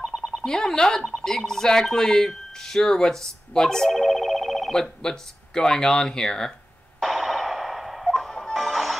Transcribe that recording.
Yeah, I'm not exactly sure what's going on here.